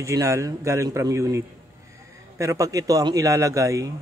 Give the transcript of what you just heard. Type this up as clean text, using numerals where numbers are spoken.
Original galing from unit. Pero pag ito ang ilalagay,